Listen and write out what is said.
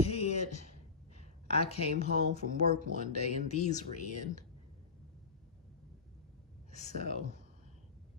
Head. I came home from work one day and these were in. So.